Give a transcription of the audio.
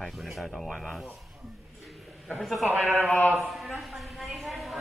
早く寝たいと思います。藤田さん入られます。よろしくお願いします。